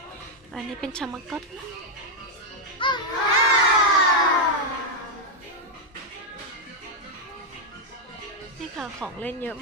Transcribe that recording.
อันนี้เป็นชามะก๊อต นี่ค่ะของเล่นเยอะ